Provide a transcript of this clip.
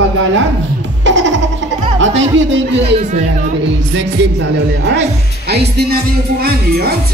Bagalan. Ah, thank you, Ace. Ayan, Ate Ace. Next game, sali ulit. Alright, ayos din natin yung upuan. Yun.